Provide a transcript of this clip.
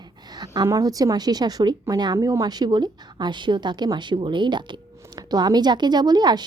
আমার হচ্ছে মাসি শাশুড়ি, মানে আমিও মাসি বলি আর সেও তাকে মাসি বলেই ডাকে। তো আমি যাকে যা বলি আর।